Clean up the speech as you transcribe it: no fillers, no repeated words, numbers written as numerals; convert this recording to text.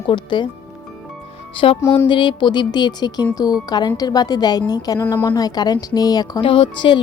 করতে। সব মন্দিরে প্রদীপ দিয়েছে, কিন্তু কারেন্টের বাতি দেয়নি, কেননা মনে হয় কারেন্ট নেই এখন। এটা হচ্ছে।